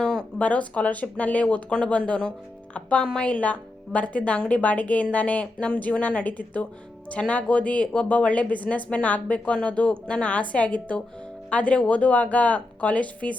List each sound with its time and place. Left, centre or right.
0.0 s speech: centre